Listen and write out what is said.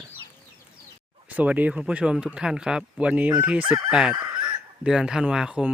สวัสดีคุณผู้ชมทุกท่านครับ วันนี้วันที่ 18 เดือนธันวาคม